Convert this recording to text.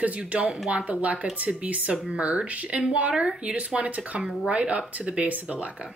Because you don't want the leca to be submerged in water. You just want it to come right up to the base of the leca.